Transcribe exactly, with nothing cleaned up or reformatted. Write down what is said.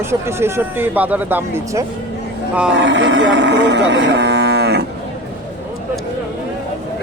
পঁয়ষট্টি ছেষট্টি বাজারে দাম দিচ্ছে। ফ্রিজিয়ান ক্রস জাতের গাভী।